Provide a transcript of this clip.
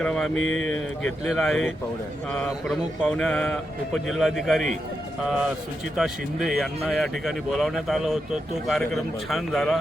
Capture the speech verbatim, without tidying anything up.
कार्यक्रम आम्ही घेतलेला आहे. अ, प्रमुख पाहुण्या उपजिल्हाधिकारी अ, सुचिता शिंदे यांना या ठिकाणी बोलावण्यात आलं होतं. तो कार्यक्रम छान झाला.